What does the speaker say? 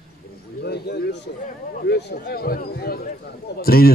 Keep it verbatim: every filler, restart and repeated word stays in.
trideset.